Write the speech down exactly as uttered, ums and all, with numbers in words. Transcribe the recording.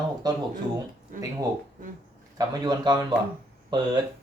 หกต้นหกสูง เต็งหก อืม กลับมาโยนเก่าแมันบ่เปิด